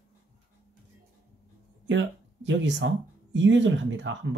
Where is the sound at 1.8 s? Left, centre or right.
Right.